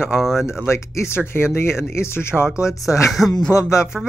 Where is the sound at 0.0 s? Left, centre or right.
Centre.